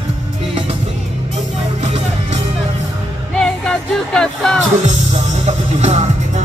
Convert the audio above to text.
내가 죽었어. 지금 내가 필요한.